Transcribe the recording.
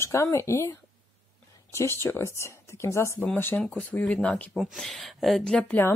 І чищу ось таким засобом машинку свою від накипу. Для плям.